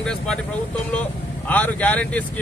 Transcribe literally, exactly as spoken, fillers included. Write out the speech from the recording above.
Congress party ప్రభుత్వంలో ఆరు guarantee.